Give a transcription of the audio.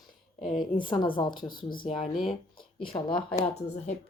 İnsan azaltıyorsunuz yani. İnşallah hayatınızda hep